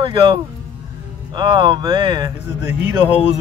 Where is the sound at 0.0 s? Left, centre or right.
Centre.